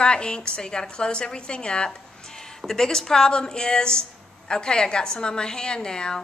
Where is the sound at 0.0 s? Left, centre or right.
Centre.